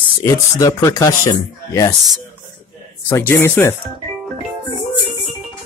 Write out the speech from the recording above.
It's the percussion. Yes. It's like Jimmy Smith.